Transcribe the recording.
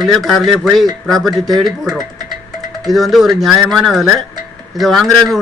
கார்லேயோ போய் ப்ராப்பர்ட்டி தேடி போடுறோம். இது வந்து ஒரு நியாயமான விலை. இதை வாங்குறவங்க.